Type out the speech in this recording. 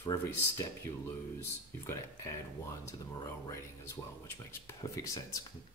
For every step you lose, you've got to add 1 to the morale rating as well, which makes perfect sense.